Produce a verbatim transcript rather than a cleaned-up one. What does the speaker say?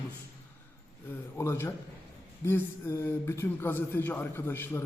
E, olacak. Biz e, bütün gazeteci arkadaşlar